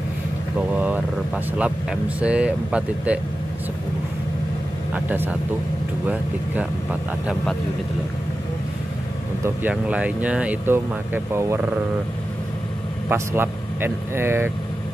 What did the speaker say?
Power Paslab MC 4.10. Ada 1, 2, 3, 4, ada 4 unit lur. Untuk yang lainnya itu pakai power Paslab NX.